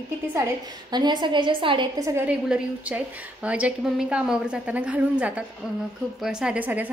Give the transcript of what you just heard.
किती साड्या आहेत आणि ह्या सगळ्या ज्या साड्या आहेत त्या सगळ्या रेग्युलर यूजच्या आहेत, ज्या की मम्मी कामावर जाताना घालून जातात. खूप साध्या साध्या.